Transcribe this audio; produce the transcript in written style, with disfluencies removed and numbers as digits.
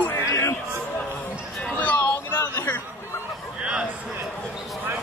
I was like, oh, get out of there.